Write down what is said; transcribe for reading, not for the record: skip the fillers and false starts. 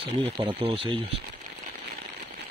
Saludos para todos ellos.